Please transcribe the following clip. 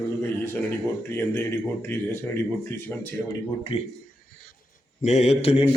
ஈசனடி போற்றி, எந்த அடி போற்றி, தேசனடி போற்றி, சிவன் சேவடி போற்றி, நேயத்து நின்ற.